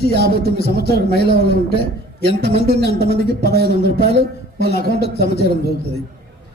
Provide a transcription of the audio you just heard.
59 సంవత్సరాలకు మహిళ వాళ్ళు ఉంటే ఎంతమంది ఉంటే అంతమందికి 1500 రూపాయలు వాళ్ళ అకౌంట్ జమ చేయడం జరుగుతుంది.